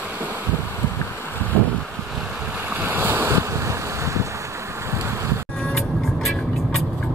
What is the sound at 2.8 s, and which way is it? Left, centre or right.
Waves, right.